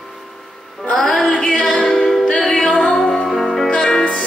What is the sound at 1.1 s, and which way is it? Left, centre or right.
Music, left.